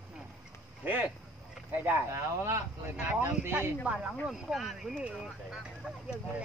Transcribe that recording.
เฮ้ ใช้ได้ เอาละเลยงาน ของ ยามดี ฉันบ้านหลังโน้นโค้งอยู่นี่เองเยอะแยะ